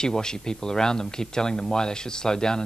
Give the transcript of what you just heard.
Wishy-washy people around them keep telling them why they should slow down.